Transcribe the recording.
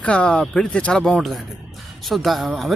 పెడితే చాలా బాగుంటుందండి. సో.